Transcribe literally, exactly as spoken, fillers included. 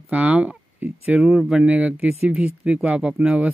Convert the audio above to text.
काम जरूर बनेगा। किसी भी स्त्री को आप अपना वश।